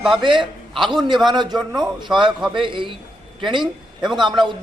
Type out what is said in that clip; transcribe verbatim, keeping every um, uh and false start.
ভাবে আগুন নেভানোর জন্য সহায়ক হবে এই ট্রেনিং এবং আমরা।